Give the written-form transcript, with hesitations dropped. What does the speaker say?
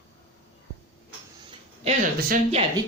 Evet arkadaşlar, geldik.